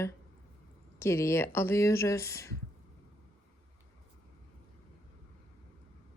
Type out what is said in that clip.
Geriye alıyoruz.